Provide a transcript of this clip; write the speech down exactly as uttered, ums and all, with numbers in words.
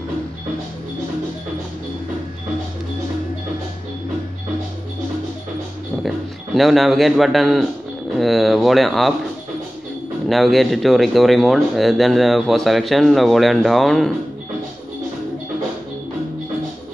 Okay, now navigate button, uh, volume up, navigate to recovery mode, uh, then uh, for selection, uh, volume down.